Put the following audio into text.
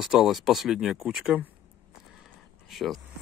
Осталась последняя кучка. Сейчас.